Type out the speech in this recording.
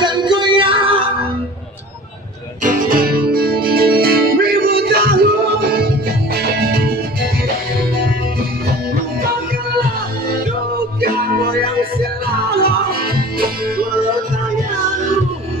Goyang ribu tahun, lupakanlah dukamu yang silam, peluk tanganmu.